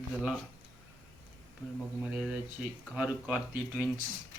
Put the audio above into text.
இதெல்லாம் நமக்கு மரியாதை. Car Karthi twins.